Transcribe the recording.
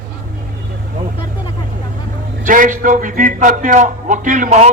ज्येष्ठ विधितज्ञ वकील.